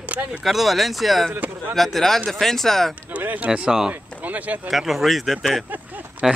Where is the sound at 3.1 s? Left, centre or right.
Right.